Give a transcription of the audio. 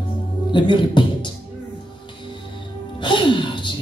Let me repeat.